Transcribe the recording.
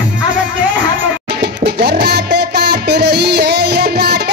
अब के हम। जर्राटे काट रही है ये।